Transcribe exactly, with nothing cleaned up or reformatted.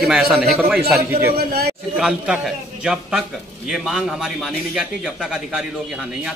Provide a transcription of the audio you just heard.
कि मैं ऐसा नहीं करूंगा, ये सारी चीजें कल तक है, जब तक ये मांग हमारी मानी नहीं जाती, जब तक अधिकारी लोग यहाँ नहीं आते।